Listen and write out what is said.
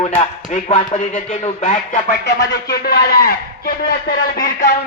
वेगवान पद्धतीचा चेंडू, बॅटच्या पट्ट्यामध्ये चेंडू आलाय. चेंडूला सरळ भिरकावून.